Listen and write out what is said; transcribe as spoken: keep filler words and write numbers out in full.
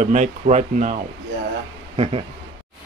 Make right now. Yeah.